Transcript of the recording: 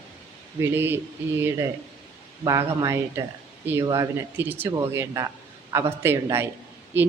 വിളിയുടെ ഭാഗമായിട്ട് ഈ യുവാവിന് തിരിച്ചു പോകേണ്ട അവസ്ഥയുണ്ടായി.